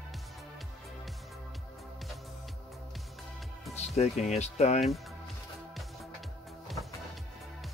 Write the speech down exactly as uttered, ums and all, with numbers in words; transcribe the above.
It's taking its time.